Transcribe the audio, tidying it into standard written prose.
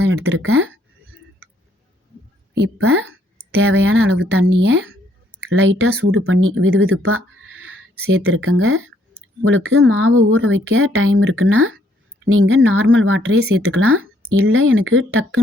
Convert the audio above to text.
எடுத்திருக்கேன். இப்போ தேவையான அளவு தண்ணியை லைட்டாக சூடு பண்ணி வெது வெதுப்பாக சேர்த்துருக்கேங்க. உங்களுக்கு மாவு ஊற வைக்க டைம் இருக்குன்னா நீங்கள் நார்மல் வாட்டரே சேர்த்துக்கலாம். இல்லை எனக்கு டக்குன்னு.